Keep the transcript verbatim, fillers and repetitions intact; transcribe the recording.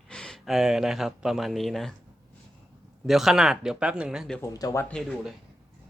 เออนะครับ ประมาณนี้นะ เดี๋ยวขนาดเดี๋ยวแป๊บหนึ่งนะ เดี๋ยวผมจะวัดให้ดูเลย